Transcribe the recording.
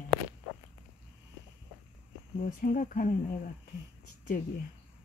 뭐 생각하는 애 같아. 지적이야.